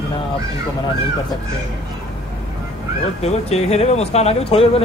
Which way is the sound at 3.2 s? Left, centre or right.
Left.